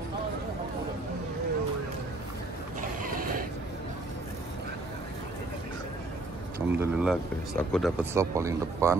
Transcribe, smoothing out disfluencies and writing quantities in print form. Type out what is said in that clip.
Alhamdulillah guys, aku dapat saf paling depan.